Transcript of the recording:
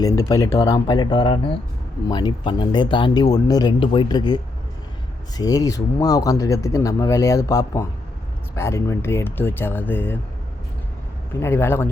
Pilot வரான் pilot வரான்னு மணி 12 தாண்டி 1 2 போயிட்டுருக்கு. சரி, சும்மா உட்காந்துருக்கிறதுக்கு நம்ம வேலையாவது பார்ப்போம். ஸ்பேர் இன்வென்ட்ரி எடுத்து வச்சாவது பின்னாடி வேலை கொஞ்சம்.